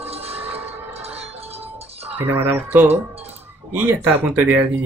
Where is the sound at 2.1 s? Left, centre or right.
Right.